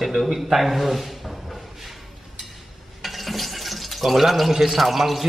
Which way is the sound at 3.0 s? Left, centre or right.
Centre.